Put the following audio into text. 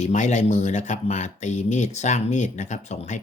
ไม้ลายมือนะครับ มาตีมีดสร้างมีดนะครับ ส่งให้